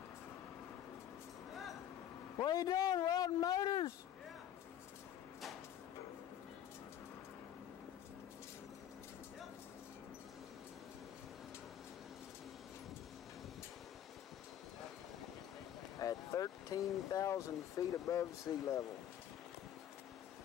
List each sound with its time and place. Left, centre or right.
1.5 s vehicle: centre
2.3 s a sound: left
16.0 s speech: left